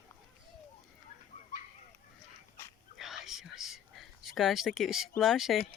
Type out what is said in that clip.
Yavaş yavaş. Şu karşıdaki ışıklar şey.